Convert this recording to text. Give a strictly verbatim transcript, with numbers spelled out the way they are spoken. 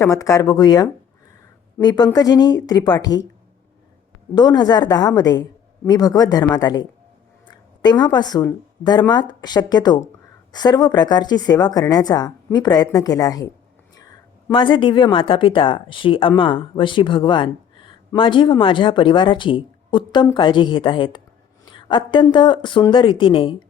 चमत्कार बघूया. मी पंकजिनी त्रिपाठी. दोन हजार दहामध्ये मी भगवत धर्मात आले. तेव्हापासून धर्मात शक्यतो सर्व प्रकारची सेवा करण्याचा मी प्रयत्न केला आहे. माझे दिव्य मातापिता श्री अम्मा व श्री भगवान माझी व माझ्या परिवाराची उत्तम काळजी घेत आहेत. अत्यंत सुंदर रीतीने.